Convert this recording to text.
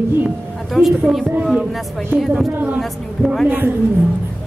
О том, чтобы не было у нас войны, о том, чтобы у нас не убивали.